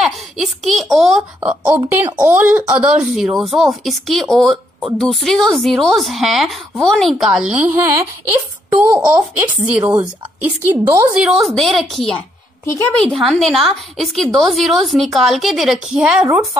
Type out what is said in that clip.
इसकी और obtain all other zeros of, इसकी और दूसरी जो जीरोस हैं वो निकालनी है। If two of its zeros, इसकी दो जीरोस दे रखी है, ठीक है भाई, ध्यान देना, इसकी दो जीरोस निकाल के दे रखी है, रूट।